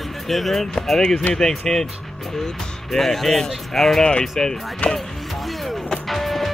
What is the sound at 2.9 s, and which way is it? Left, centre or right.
Speech, centre.